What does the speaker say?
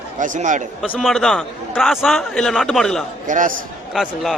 பசுமாடு. பசுமாடு தான். கிராஸா இல்லை நாட்டு மாடுங்களா? கிராஸ். கிராஸுங்களா?